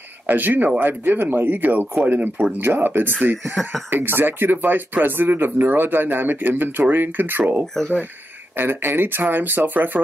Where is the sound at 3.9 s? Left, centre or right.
Right.